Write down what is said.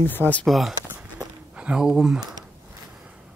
Unfassbar. Da oben.